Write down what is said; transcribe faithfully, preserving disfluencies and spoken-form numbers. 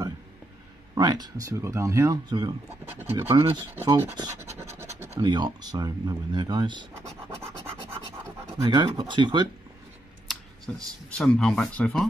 Right, let's see what we've got down here. So we've got, we've got a bonus, vaults, and a yacht. So no win there, guys. There you go, we've got two quid. So that's seven pound back so far.